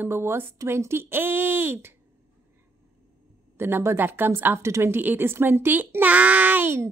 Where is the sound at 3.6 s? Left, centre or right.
Right.